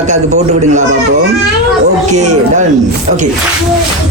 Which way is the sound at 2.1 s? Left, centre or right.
Right.